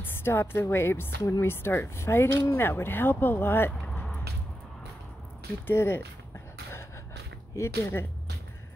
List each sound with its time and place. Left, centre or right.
0.0 s a woman's voice: left
3.8 s a sound: left
5.7 s speech: left
7.5 s speech: left